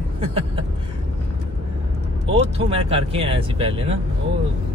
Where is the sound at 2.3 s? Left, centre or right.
Centre.